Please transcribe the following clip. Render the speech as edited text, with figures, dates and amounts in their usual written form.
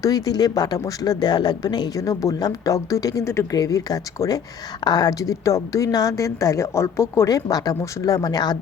দই দিলে বাটা মশলা দেওয়া লাগবে না, এই জন্য বললাম টক দইটা কিন্তু একটু গ্রেভির কাজ করে। আর যদি টক দই না দেন তাহলে অল্প করে বাটা মশলা মানে।